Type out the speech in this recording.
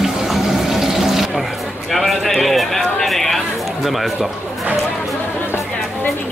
아, 뜨거워. 근데 맛있어.